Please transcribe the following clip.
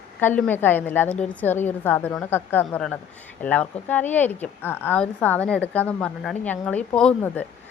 കല്ലുമ്മേക്കായെന്നില്ല, അതിന്റെ ഒരു ചെറിയൊരു സാധനമാണ് കക്ക എന്ന് പറയുന്നത്. എല്ലാവർക്കൊക്കെ അറിയായിരിക്കും. ആ ഒരു സാധനം എടുക്കാമെന്നും പറഞ്ഞിട്ടാണ് ഞങ്ങളീ പോകുന്നത്.